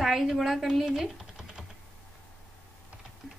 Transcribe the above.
Size बड़ा कर लीजिए।